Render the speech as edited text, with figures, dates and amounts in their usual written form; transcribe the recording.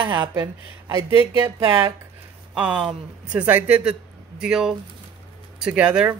Happened. I did get back, since I did the deal together.